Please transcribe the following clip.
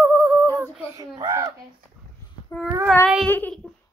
That was a close one on the staircase. Right.